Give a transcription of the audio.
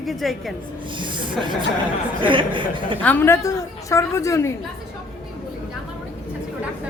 যাই কেন? আমরা তো সর্বজনীন। ক্লাসে সবসময় বলি যে আমার অনেক ইচ্ছা ছিল ডাক্তার।